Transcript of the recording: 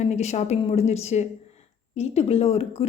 இன்றைக்கி ஷாப்பிங் முடிஞ்சிருச்சு. வீட்டுக்குள்ளே ஒரு